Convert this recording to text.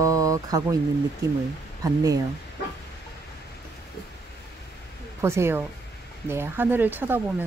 가고 있는 느낌을 받네요. 보세요. 네, 하늘을 쳐다보면.